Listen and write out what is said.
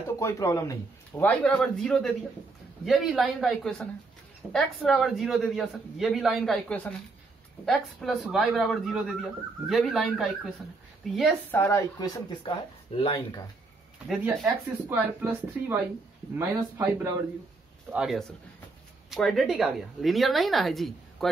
तो कोई प्रॉब्लम नहीं। Y बराबर 0 दे दिया, ये भी लाइन का इक्वेशन है। X बराबर 0 दे दिया सर, ये भी लाइन का इक्वेशन है। X plus Y बराबर 0 दे दिया, ये भी लाइन का इक्वेशन है। तो ये सारा इक्वेशन किसका है, लाइन का है। दे दिया x square plus 3y minus 5 बराबर 0, तो आ गया सर क्वाड्रेटिक आ गया, लीनियर नहीं ना है जी।